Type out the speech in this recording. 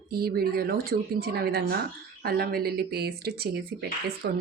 ఈ వీడియోలో చూపించిన విధంగా అల్లం వెల్లుల్లి పేస్ట్ చేసి పెట్టేసుకోండి.